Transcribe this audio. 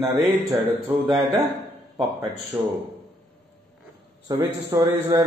Narrated through that puppet show. So which stories were